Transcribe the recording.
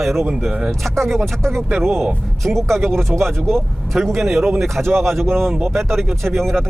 여러분들. 차 가격은 차 가격대로 중고 가격으로 줘가지고 결국에는 여러분들이 가져와가지고는 뭐 배터리 교체 비용이라든가.